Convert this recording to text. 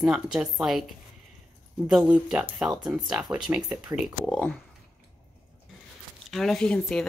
Not just like the looped up felt and stuff, which makes it pretty cool. I don't know if you can see